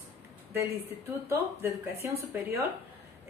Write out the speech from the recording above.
Del Instituto de Educación Superior.